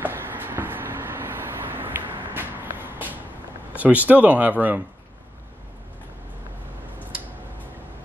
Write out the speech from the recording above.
So we still don't have room.